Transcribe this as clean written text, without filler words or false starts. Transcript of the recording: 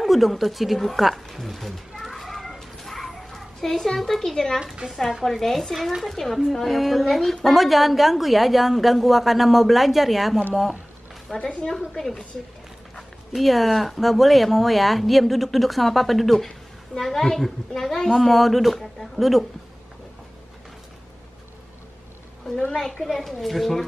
Ganggu dong Toci dibuka. 最初の時じゃなくてさ、これ練習の時も使うよ。こんなにいっぱい。 Momo jangan ganggu ya, jangan ganggu Wakana mau belajar ya, Momo. 私の服にビシッて。 Iya, nggak boleh ya Momo ya. Diam, duduk, duduk sama papa, duduk. 長い長い。 Momo duduk, duduk. この前クラスのみんな。